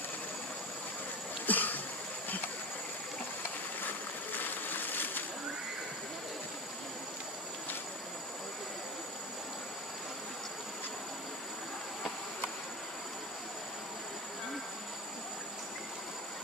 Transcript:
(no speech)